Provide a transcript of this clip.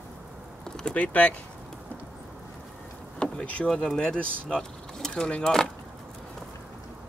Put the bait back. Make sure the lead is not curling up.